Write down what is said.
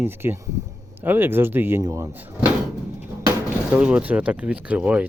Але, як завжди, є нюанс. Коли ви це так відкриваєте,